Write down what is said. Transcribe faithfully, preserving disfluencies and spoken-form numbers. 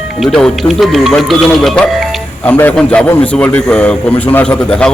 কিন্তু এটা অত্যন্ত দুর্ভাগ্যজনক ব্যাপার। আমরা এখন যাব মিউনিসিপ্যালিটি কমিশনার সাথে দেখা।